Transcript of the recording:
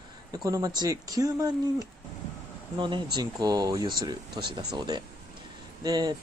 で、この町、9万人のね、人口を有する都市だそうで、で、